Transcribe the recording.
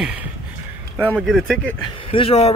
Now I'm gonna get a ticket. This your